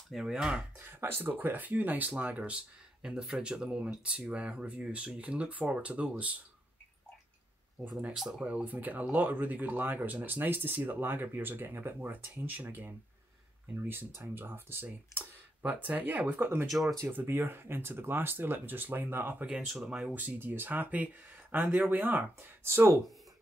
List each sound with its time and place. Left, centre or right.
0.1 s speech: centre
0.7 s speech: right
3.0 s speech: centre
8.1 s speech: centre
8.6 s speech: right
16.6 s speech: centre
17.1 s speech: right
22.4 s speech: right